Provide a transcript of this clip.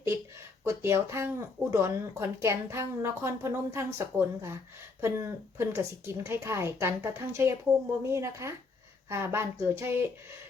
ติดก๋วยเตี๋ยวทั้งอุดรขอนแก่นทั้งนครพนมทั้งสกลค่ะ เพิ่นก็สิกินคล้ายๆกันแต่ทั้งชัยภูมิบ่มีนะคะ ค่ะบ้านเกิดชัย